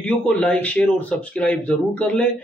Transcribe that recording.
Video को like, share और subscribe जरूर कर लें।